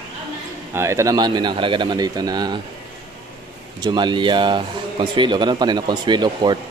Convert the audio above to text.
Ito naman, may nakalagay naman dito na Jumalia Consuelo. Ganun pa rin, no? Consuelo Port.